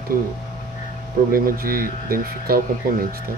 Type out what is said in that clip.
Problema de danificar o componente, tá?